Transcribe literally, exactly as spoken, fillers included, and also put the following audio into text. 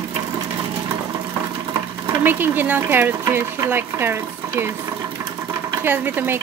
So making Janelle carrot juice. She likes carrot juice. She asked me to make.